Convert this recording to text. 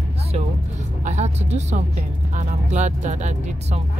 So I had to do something, and I'm glad that I did something.